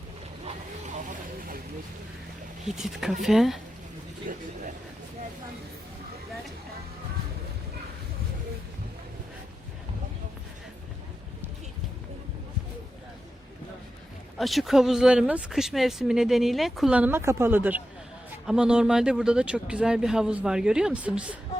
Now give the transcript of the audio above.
Hitit Kafe. Açık havuzlarımız kış mevsimi nedeniyle kullanıma kapalıdır. Ama normalde burada da çok güzel bir havuz var, görüyor musunuz?